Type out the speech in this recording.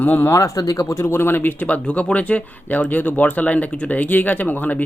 মহারাষ্ট্রের দিকে প্রচুর পরিমাণে বৃষ্টিপাত ঢুকে পড়েছে, যেহেতু বর্ষার লাইনটা কিছুটা এগিয়ে গেছে এবং ওখানে।